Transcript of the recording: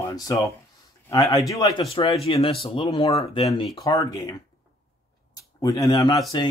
So I do like the strategy in this a little more than the card game. And I'm not saying